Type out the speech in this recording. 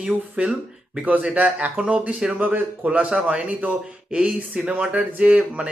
New film, because এটা এখনো অবধি সেরকমভাবে খোলাসা হয়নি। তো এই সিনেমাটার যে মানে